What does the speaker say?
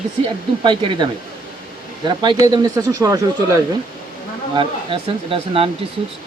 দিচ্ছি একদম পাইকারি দামে। যারা পাইকারি দামে নিতে চাচ্ছেন সরাসরি চলে আসবেন। আর এসেন্স এটা আছে 96।